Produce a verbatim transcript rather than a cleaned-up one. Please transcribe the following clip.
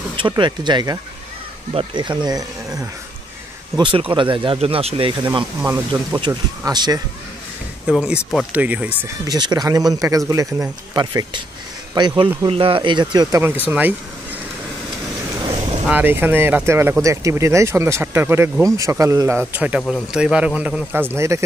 ছোট একটি জায়গা, বাট এখানে গোসল করা যায়, যার জন্য আসলে এখানে মানুষজন প্রচুর আসে এবং স্পট তৈরি হয়েছে। বিশেষ করে হানিমুন প্যাকেজগুলো এখানে পারফেক্ট। পাই হোল হুল্লা এই জাতীয় তেমন কিছু নাই। আর এখানে রাতের বেলা কোনো অ্যাক্টিভিটি নাই, সন্ধ্যা সাতটার পরে ঘুম, সকাল ছয়টা পর্যন্ত, এই বারো ঘন্টা কোনো কাজ নাই। এটাকে।